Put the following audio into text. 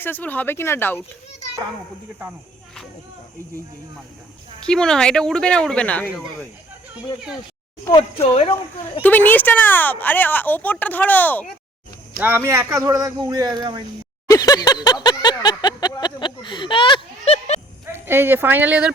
Successful হবে কিনা doubt. টানো, উপর দিকে টানো। এই যে, এই যে, এই মালটা। কি মনে হয়, এটা উড়বে না উড়বে না? তুমি একটু করছো এরকম করে। তুমি নিচটা না, আরে ওপরটা ধরো। আমি একা ধরে থাকবো, উড়ে যাবে আমায় নিয়ে। এই যে ফাইনালি ওদের।